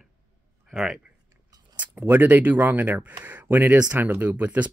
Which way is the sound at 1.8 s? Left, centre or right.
Right.